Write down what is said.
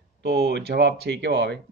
તો જવાબ છે એ કેવો આવે?